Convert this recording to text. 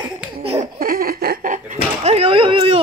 哎呦呦呦呦！